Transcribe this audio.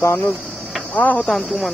Tanu, aho tan tu man.